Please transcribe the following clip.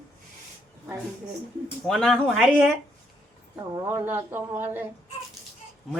હોના શું હારી હે? હોના તો મારે.